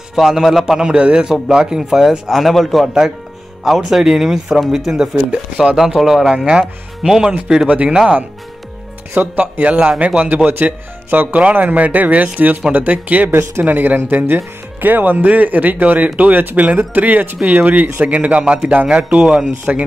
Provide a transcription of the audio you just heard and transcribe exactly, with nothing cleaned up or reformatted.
So அந்த மாதிரிலாம் பண்ண முடியாது. So blocking fires, unable to attack outside enemies from within the field. So அதான் சொல்ல வராங்க. மூவ்மெண்ட் ஸ்பீடு பார்த்தீங்கன்னா சுத்தம் எல்லாமே குறைஞ்சி போச்சு. ஸோ கொரோனா இனிமேட்டு வேஸ்ட் யூஸ் பண்ணுறது கே பெஸ்ட்டுன்னு நினைக்கிறேன் எனக்கு தெரிஞ்சு. கே வந்து recovery two ஹெச்பிலேருந்து three HP every செகண்டுக்காக மாற்றிட்டாங்க, two one second.